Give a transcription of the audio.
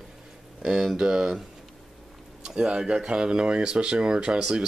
And yeah, it got kind of annoying, especially when we were trying to sleep.